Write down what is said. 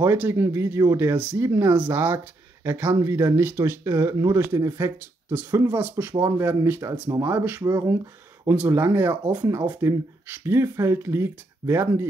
Heutigen Video der Siebener sagt, er kann wieder nicht nur durch den Effekt des Fünfers beschworen werden, nicht als Normalbeschwörung. Und solange er offen auf dem Spielfeld liegt, werden die